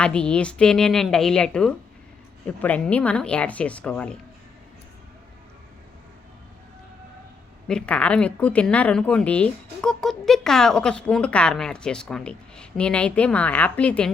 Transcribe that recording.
అది వేస్తేనేనండి హైలైటు. ఇప్పుడు అన్నీ మనం యాడ్ చేసుకోవాలి. మీరు కారం ఎక్కువ తిన్నారనుకోండి, ఇంకో కొద్ది ఒక స్పూన్ కారం యాడ్ చేసుకోండి. నేనైతే మా యాప్లీ.